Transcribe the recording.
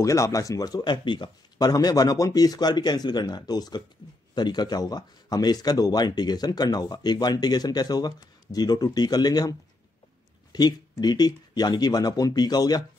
हो गया Laplace inverse of FP का। पर हमें 1 upon P square भी कैंसिल करना है, तो उसका तरीका क्या होगा, हमें इसका दो बार इंटीग्रेशन करना होगा। एक बार इंटीग्रेशन कैसे होगा, 0 टू टी कर लेंगे हम, ठीक, dt, यानी कि 1 अपॉन पी का हो गया।